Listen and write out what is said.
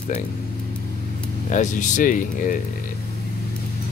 Thing. As you see,